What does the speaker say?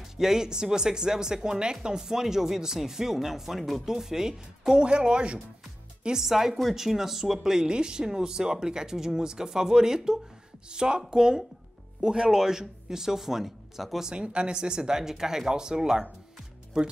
E aí, se você quiser, você conecta um fone de ouvido sem fio, né, um fone Bluetooth aí, com o relógio. E sai curtindo a sua playlist no seu aplicativo de música favorito, só com o relógio e o seu fone, sacou? Sem a necessidade de carregar o celular. Porque